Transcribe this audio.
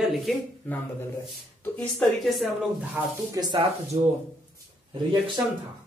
लेकिन नाम बदल रहा है। तो इस तरीके से हम लोग धातु के साथ जो रिएक्शन था।